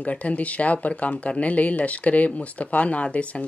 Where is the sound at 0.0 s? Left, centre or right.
Left.